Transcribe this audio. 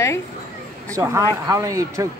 So how long it took?